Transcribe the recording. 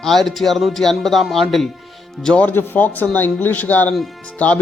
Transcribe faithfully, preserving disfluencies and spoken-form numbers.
ആയിരത്തി അറുന്നൂറ്റി അൻപതാം ആണ്ടിൽ ജോർജ് ഫോക്സ് എന്ന ഇംഗ്ലീഷുകാരൻ സ്ഥാപിച്ചു.